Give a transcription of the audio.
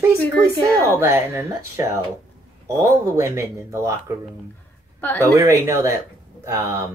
Basically said all that in a nutshell. All the women in the locker room. But we already know that.